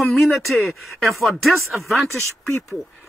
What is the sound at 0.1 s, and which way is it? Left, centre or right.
Speech, centre.